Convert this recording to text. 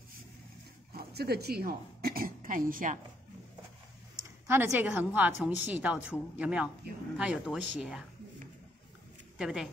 好，这个句吼，看一下，它的这个横画从细到粗有没有？它有多斜啊？对不对？